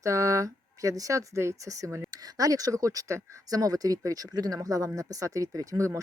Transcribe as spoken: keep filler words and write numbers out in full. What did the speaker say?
п'ятдесят, здається, символів. Далі, якщо ви хочете замовити відповідь, щоб людина могла вам написати відповідь, ми можемо.